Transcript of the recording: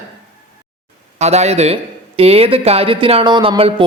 അതായത് ഏത് കാര്യത്തിനാണോ നമ്മൾ